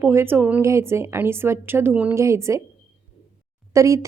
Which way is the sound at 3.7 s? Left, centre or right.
Right.